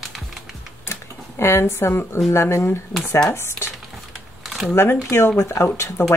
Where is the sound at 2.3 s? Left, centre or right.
Left.